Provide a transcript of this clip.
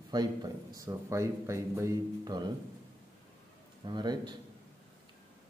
5 pi. So 5 pi by 12. Am I right?